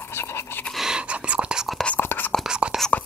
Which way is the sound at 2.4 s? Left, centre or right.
Centre.